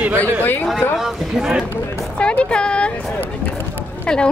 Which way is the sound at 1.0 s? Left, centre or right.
Centre.